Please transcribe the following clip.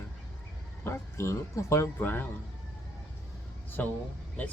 Color pink na color brown. So, let's